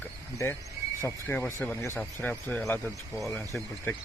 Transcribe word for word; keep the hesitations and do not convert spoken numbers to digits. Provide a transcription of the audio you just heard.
అంటే సబ్స్క్రైబర్స్ మనకి సబ్స్క్రైబర్స్ ఎలా తెలుసుకోవాలని సింపుల్ ట్రిక్.